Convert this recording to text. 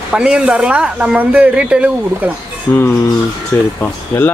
பண்ணியும் தரலாம், நம்ம வந்து ரீட்டைலுக்கு கொடுக்கலாம். சரிப்பா. எல்லா.